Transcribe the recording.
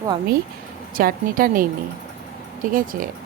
আমি চাটনিটা নিইনি, ঠিক আছে।